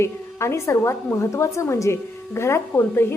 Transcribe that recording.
आणि सर्वात महत्त्वाचं म्हणजे घरात कोणतंही